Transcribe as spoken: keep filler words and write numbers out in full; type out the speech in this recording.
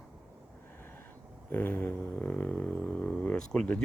Е, Аскольда.